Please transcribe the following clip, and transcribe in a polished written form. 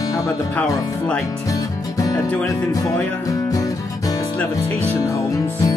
How about the power of flight? That do anything for you? It's levitation, Holmes.